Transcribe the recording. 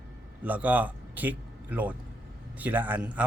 แล้วก็คลิกโหลดทีละอันเอา